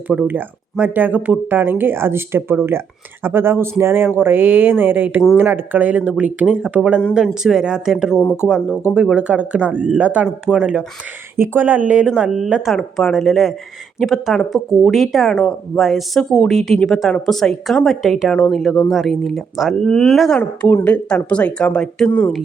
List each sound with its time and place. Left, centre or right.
0.3 s speech: right
10.5 s speech: centre
11.3 s speech: right
11.6 s a woman's voice: right; by 12.7 s centre
12.7 s a woman's voice: centre
15.3 s speech: centre
15.8 s a woman's voice: centre
18.3 s a woman's voice: centre
20.4 s speech: left
20.8 s speech: left